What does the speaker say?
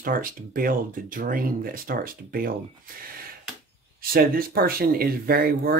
Starts to build, the dream that starts to build. So this person is very worried.